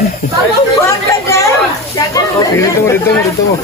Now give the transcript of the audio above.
Sige, dito mo, dito mo, dito mo.